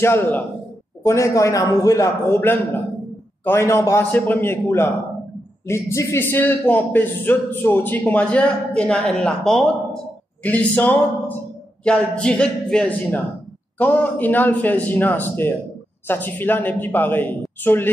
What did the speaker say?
La. Ou kone kan inn amoure la, problem la. Kan inn anbrase premie kou la, li difisil pou anpes zot sorti, koumadir, ena enn lapant glisant ki al direk ver zina. Kan inn al fer zina aster, sa tifi la nepli parey. So